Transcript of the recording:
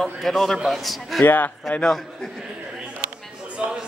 Get all their butts. Yeah, I know.